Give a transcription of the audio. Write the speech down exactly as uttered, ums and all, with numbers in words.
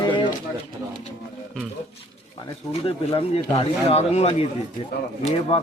মানে শুনতে পেলাম যে গাড়িতে আগুন লাগিয়ে দিয়েছে, কে বা।